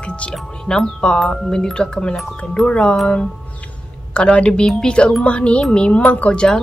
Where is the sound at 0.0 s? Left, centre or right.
Left.